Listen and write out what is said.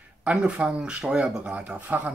Angefangen Steuerberater,